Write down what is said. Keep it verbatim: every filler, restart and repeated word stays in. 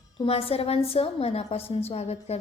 तुम्हा सर्वांचं मनापासून स्वागत करते.